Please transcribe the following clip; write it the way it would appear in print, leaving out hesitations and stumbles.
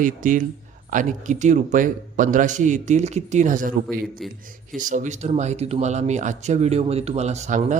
येतील आणि किती रुपये, 1500 येतील की 3000 रुपये येतील, हे सविस्तर माहिती तुम्हाला मी आजच्या व्हिडिओमध्ये तुम्हाला सांगणार.